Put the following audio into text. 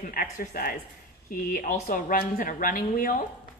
Exercise. He also runs in a running wheel.